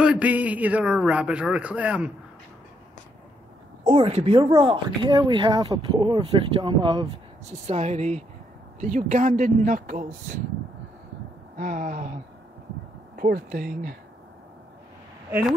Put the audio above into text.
Could be either a rabbit or a clam. Or it could be a rock. Here we have a poor victim of society, the Ugandan Knuckles. Ah, poor thing. And